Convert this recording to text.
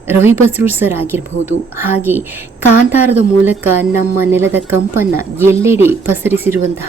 Ravi Basrur sir ಆಗಿರಬಹುದು, ಹಾಗೆ ಕಾಂತಾರದ ಮೂಲಕ ನಮ್ಮ ನೆಲದ ಕಂಪನ್ನು ಎಲ್ಲೆಡೆ ಪಸರಿಸಿರುವಂತಹ.